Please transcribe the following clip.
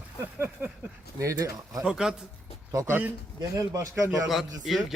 Neydi? Tokat Tokat. İl Genel Başkan Yardımcısı. Tokat İl.